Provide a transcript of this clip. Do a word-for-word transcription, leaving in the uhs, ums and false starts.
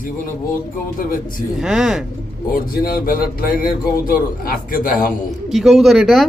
জীবনে বহুত কবুতর বেচছি। হ্যাঁ। অরিজিনাল ব্যালেট লাইনের কবুতর আজকে দেখামু। কি কবুতর এটা?